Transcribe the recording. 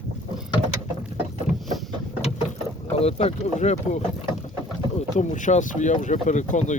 Але так вже по тому часу я вже переконую.